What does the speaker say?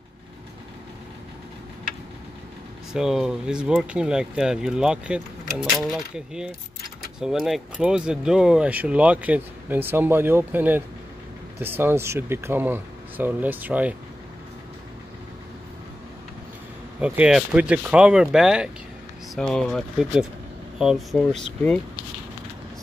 So it's working like that. You lock it and unlock it here. So when I close the door, I should lock it. When somebody open it, the sounds should become on. So let's try it. Okay, I put the cover back. So I put the all four screw.